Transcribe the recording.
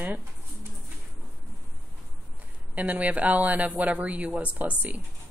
And then we have ln of whatever u was plus c.